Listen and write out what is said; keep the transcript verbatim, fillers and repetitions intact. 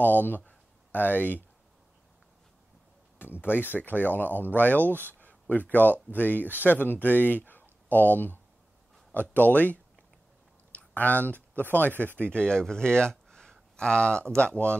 On a basically on, on rails. We've got the seven D on a dolly and the five fifty D over here. Uh, that one.